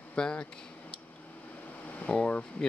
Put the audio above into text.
Back, or, you